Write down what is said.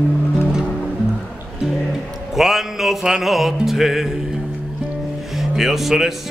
Quanno fa notte e 'o sole.